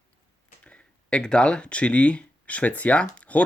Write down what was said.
Ekdal, czyli Szwecja.